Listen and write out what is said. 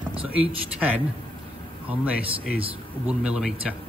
So each 10 on this is 1 millimeter.